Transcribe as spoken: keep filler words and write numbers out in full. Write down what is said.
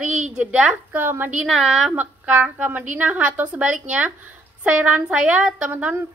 Jeddah ke Madinah, Mekah ke Madinah, atau sebaliknya, saran saya teman-teman.